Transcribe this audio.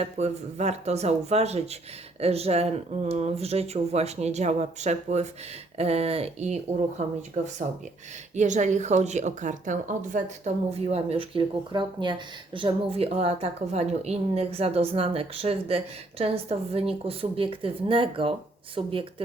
Przepływ. Warto zauważyć, że w życiu właśnie działa przepływ i uruchomić go w sobie. Jeżeli chodzi o kartę odwet, to mówiłam już kilkukrotnie, że mówi o atakowaniu innych za doznane krzywdy, często w wyniku subiektywnego.